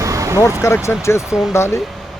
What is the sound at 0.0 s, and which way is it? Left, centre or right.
Vehicle, right.